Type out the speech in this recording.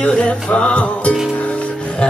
Beautiful.